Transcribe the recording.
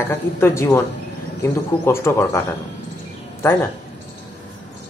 একাকিত্ব জীবন কিন্তু খুব কষ্টকর কাটানো, তাই না?